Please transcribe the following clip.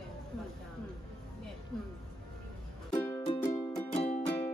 おばちゃん。ね。うん。